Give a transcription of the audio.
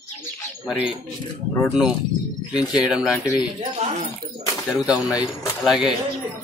మరి రోడ్ను క్లీన్ చేయడం లాంటివి జరుగుతూ ఉన్నాయి. అలాగే.